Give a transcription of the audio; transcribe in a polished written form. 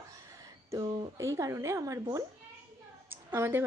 তো এই কারণে আমার বোন আমাদের।